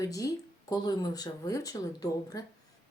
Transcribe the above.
Тоді, коли ми вже вивчили добре.